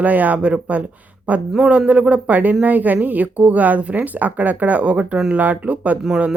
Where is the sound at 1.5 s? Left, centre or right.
Right.